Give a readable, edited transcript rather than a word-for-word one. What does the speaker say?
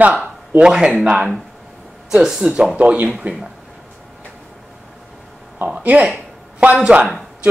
那我很难这四种都 implement，好，因为翻转。